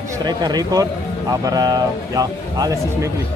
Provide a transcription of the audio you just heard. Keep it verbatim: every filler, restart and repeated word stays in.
Streckenrekord, aber äh, ja, alles ist möglich.